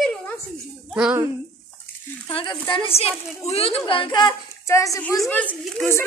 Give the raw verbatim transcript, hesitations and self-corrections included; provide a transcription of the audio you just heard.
Ha. Kanka bir tanesi uyuyordum kanka. Bir tanesi vız vız gözüme.